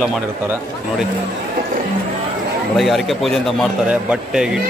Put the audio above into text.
ಮಾಡಿರ್ತಾರೆ ನೋಡಿ. ಬೆಳಗ್ಗೆ ಹರಕೆ ಪೂಜೆ ಅಂತ ಮಾಡ್ತಾರೆ. ಬಟ್ಟೆ ಗಿಟ್ಟೆ.